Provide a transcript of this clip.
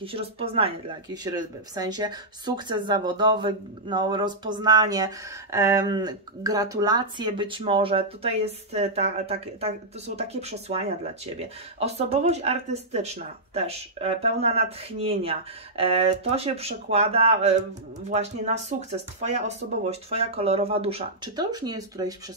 Jakieś rozpoznanie dla jakiejś ryby, w sensie sukces zawodowy, no, rozpoznanie, gratulacje być może. Tutaj jest to są takie przesłania dla Ciebie. Osobowość artystyczna też, pełna natchnienia. To się przekłada właśnie na sukces. Twoja osobowość, Twoja kolorowa dusza. Czy to już nie jest któreś